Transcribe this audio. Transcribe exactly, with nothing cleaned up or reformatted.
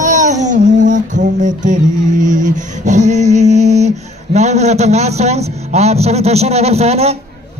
आंखों में तेरी ही। Now we have the last songs. आप सभी दर्शन रावल फैन हैं?